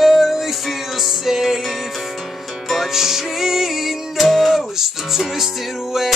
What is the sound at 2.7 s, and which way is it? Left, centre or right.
Music, centre.